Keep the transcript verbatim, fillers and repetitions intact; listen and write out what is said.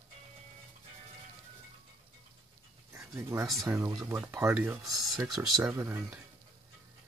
I think last time there was about a party of six or seven, and.